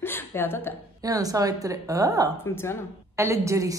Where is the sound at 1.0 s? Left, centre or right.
Centre.